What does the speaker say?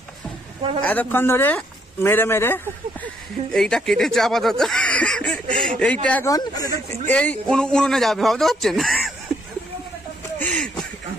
এতক্ষণ ধরে মেরে মেরে এইটা কেটেছে আপাতত, এইটা এখন এই উনুনে যাবে, ভাবতে পারছেন?